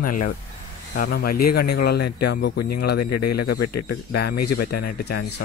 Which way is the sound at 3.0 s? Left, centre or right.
Left.